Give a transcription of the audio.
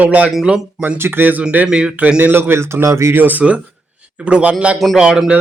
వ్లాగింగ్లో మంచి క్రేజ్ ఉండే, మీ ట్రెండింగ్లోకి వెళ్తున్న వీడియోస్ ఇప్పుడు 1 lakh కూడా రావడం లేదు.